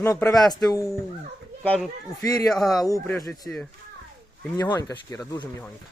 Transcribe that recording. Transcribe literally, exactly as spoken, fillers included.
Можна привезти у, кажуть, у фірі, а у упряжиці. І м'ягонька шкіра, дуже м'ягонька.